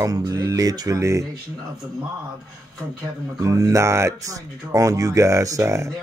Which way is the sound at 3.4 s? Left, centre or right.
Right.